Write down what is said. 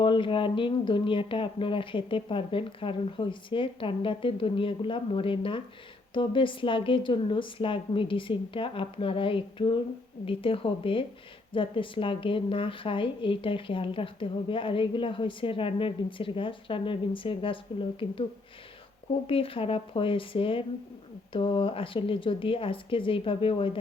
All running ধনিয়াটা আপনারা খেতে পারবেন, কারণ হয়েছে ঠান্ডাতে ধনিয়াগুলা মরে না। তবে স্লাগের জন্য স্লাগ মেডিসিনটা আপনারা একটু দিতে হবে, যাতে স্লাগে না খায়, এইটাই খেয়াল রাখতে হবে। আর এইগুলা হয়েছে রান্নার বিনসের গাছ। রান্নার বিনসের গাছগুলো কিন্তু খুবই খারাপ হয়েছে। তো আসলে যদি আজকে যেইভাবে ওয়েদার।